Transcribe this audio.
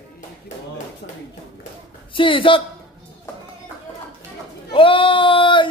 시작! 오!